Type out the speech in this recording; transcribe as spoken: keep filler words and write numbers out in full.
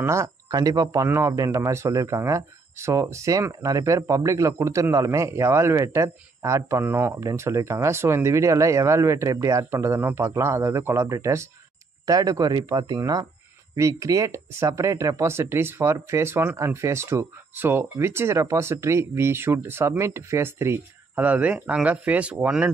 கண்டிப்பாக பண்ணோம் அப்படின்ற மாதிரி சொல்லியிருக்காங்க. ஸோ சேம் நிறைய பேர் பப்ளிக்கில் கொடுத்துருந்தாலுமே எவாலுவேட்டர் ஆட் பண்ணணும் அப்படின்னு சொல்லியிருக்காங்க. ஸோ இந்த வீடியோவில் எவாலுவேட்டர் எப்படி ஆட் பண்ணுறதுன்னு பார்க்கலாம், அதாவது collaborators. Third query பார்த்தீங்கன்னா, we create separate repositories for phase one and phase two, so which is repository we should submit phase three? அதாவது நாங்கள் face one and